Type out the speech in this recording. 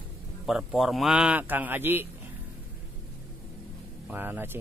Performa Kang Aji. Mana cing?